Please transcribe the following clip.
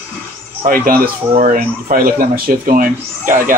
Probably done this before, and you're probably looking at my ships going, got.